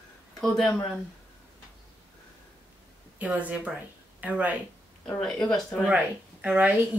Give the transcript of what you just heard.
Poe Dameron. Eu vou dizer Rey. A Rey. A Rey. Eu gosto da Rey. A Rey. A Rey.